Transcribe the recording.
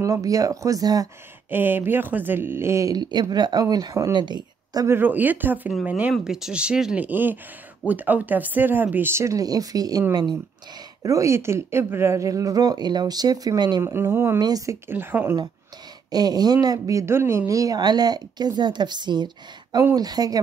الله بيأخذها، بياخذ الإبرة أو الحقنة دي. طب رؤيتها في المنام بتشير لإيه أو تفسيرها بيشير لإيه في المنام؟ رؤية الإبرة للرائي لو شاف في منامه إن هو ماسك الحقنة، هنا بيدل ليه على كذا تفسير. أول حاجة.